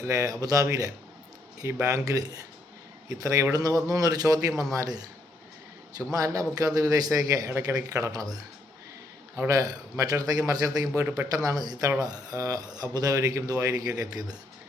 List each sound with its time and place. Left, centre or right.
0.0 s speech: right
6.1 s speech: right
9.5 s speech: right